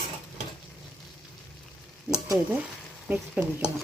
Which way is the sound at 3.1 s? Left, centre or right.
Centre.